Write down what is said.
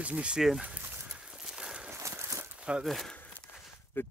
Is me saying that the